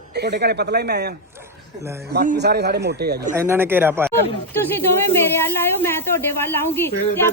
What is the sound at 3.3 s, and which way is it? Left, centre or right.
Speech, centre.